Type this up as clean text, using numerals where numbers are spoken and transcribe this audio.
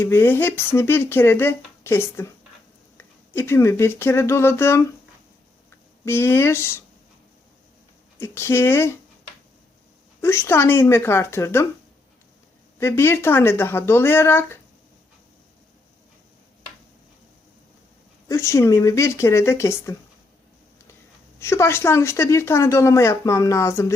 Gibi hepsini bir kere de kestim. İpimi bir kere doladım. 1, 2, 3 tane ilmek artırdım. Ve bir tane daha dolayarak 3 ilmeğimi bir kere de kestim. Şu başlangıçta bir tane dolama yapmam lazımdı.